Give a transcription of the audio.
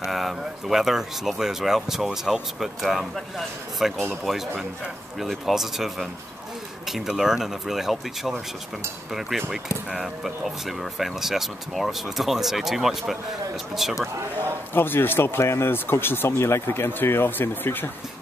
The weather is lovely as well, which always helps, but I think all the boys have been really positive and keen to learn, and they've really helped each other, so it's been a great week. But obviously we have our final assessment tomorrow, so I don't want to say too much, but it's been super. Obviously you're still playing. Is coaching something you like to get into obviously in the future?